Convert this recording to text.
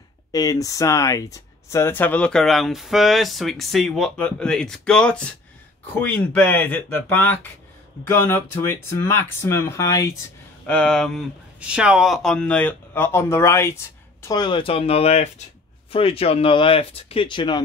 inside. So let's have a look around first so we can see what it's got. Queen bed at the back, gone up to its maximum height. Shower on the right, toilet on the left, fridge on the left, kitchen on